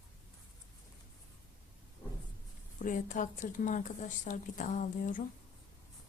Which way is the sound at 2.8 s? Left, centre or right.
Left.